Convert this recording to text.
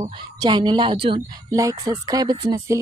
चॅनलला अजून लाईक सबस्क्राईबच नसेल.